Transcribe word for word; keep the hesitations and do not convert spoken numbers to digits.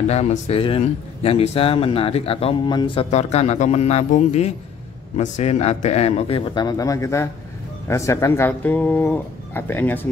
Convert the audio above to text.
Ada mesin yang bisa menarik atau mensetorkan atau menabung di mesin A T M. Oke, pertama-tama kita siapkan kartu A T M-nya sendiri.